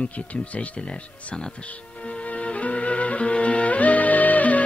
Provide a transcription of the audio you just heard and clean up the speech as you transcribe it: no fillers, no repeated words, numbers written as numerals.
Ki tüm secdeler sanadır.